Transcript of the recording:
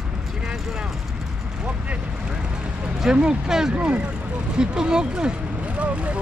Cine a înjurat? Ce mocnesc, mă? Și tu mocnești.